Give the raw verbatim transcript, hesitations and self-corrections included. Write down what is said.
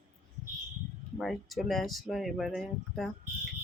Bike চলে আসলো। এবারে একটা।